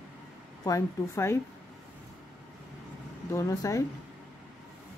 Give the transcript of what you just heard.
0.25 दोनों साइड।